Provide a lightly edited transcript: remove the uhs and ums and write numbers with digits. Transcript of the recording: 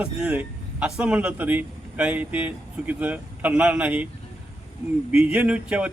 दिले असं म्हणलं तरी काही ते चुकीचं ठरणार नाही. बीजे न्यूजच्या.